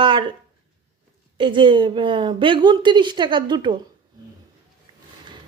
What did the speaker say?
আর এই যে বেগুন 30 টাকার দুটো।